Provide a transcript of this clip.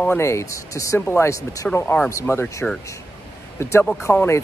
Colonnades to symbolize the maternal arms of Mother Church. The double colonnades.